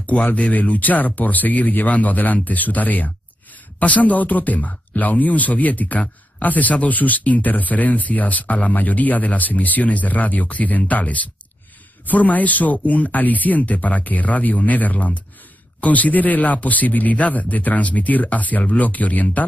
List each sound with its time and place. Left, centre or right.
0.1 s speech: left